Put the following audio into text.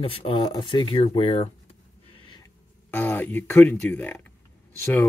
A figure where you couldn't do that. So.